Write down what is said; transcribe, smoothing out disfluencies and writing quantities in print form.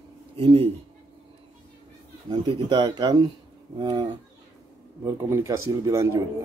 Ini nanti kita akan berkomunikasi lebih lanjut.